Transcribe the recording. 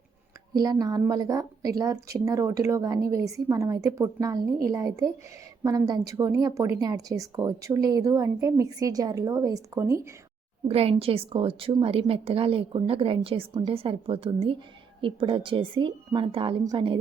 ఇలా నార్మల్గా ఇలా చిన్న రోటిలో కానీ వేసి మనమైతే పుట్నాల్ని ఇలా అయితే మనం దంచుకొని ఆ పొడిని యాడ్ చేసుకోవచ్చు. లేదు అంటే మిక్సీ జార్లో వేసుకొని గ్రైండ్ చేసుకోవచ్చు. మరి మెత్తగా లేకుండా గ్రైండ్ చేసుకుంటే సరిపోతుంది. ఇప్పుడు వచ్చేసి మన తాలింపు అనేది.